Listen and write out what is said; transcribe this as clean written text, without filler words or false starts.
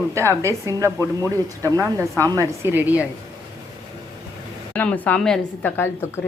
விட்டு அப்படியே சிம்மில் போட்டு மூடி வச்சிட்டோம்னா அந்த சாமை அரிசி ரெடி ஆயிடும். நம்ம சாமை அரிசி தக்காளி தொக்கு.